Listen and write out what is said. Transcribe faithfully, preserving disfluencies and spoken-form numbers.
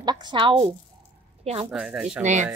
Bắt sâu chứ không có Đây, đây, sâu nè. Đây.